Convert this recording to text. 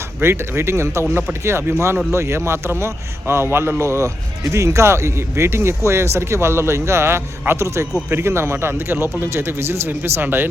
Waiting ఎంత ఉన్నప్పటికీ అభిమానుల్లో ఏమాత్రము వాళ్ళలో ఇది ఇంకా వెయిటింగ్ ఎక్కువ అయ్యేసరికి వాళ్ళలో ఇంకా ఆతృత ఎక్కువ పెరిగిందనమాట. అందుకే లోపల నుంచి అయితే విజిల్స్ వినిపిస్తాయి.